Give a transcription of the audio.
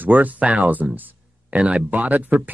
Worth thousands, and I bought it for.